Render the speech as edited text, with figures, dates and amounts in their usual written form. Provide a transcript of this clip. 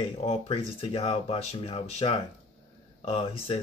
All praises to Yahweh Bashem Yahawashi. He says,